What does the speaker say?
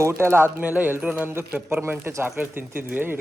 ಊಟ ಎಲ್ಲ ಆದ್ಮೇಲೆ ಎಲ್ಲರೂ ನಂದು ಪೆಪ್ಪರ್ಮೆಂಟ್ ಚಾಕ್ಲೇಟ್ ತಿಂತಿದ್ವಿ.